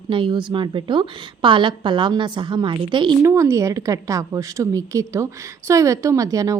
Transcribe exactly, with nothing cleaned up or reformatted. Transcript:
Use ಮಾಡಿಬಿಟ್ಟು ಪಾಲಕ್ ಪಲಾವ್ನ ಸಹ ಮಾಡಿದ್ದೆ. ಇನ್ನೂ ಒಂದು ಎರಡು ಕಟ್ಟಾಗುವಷ್ಟು ಮಿಕ್ಕಿತ್ತು. ಸೊ ಇವತ್ತು ಮಧ್ಯಾಹ್ನ.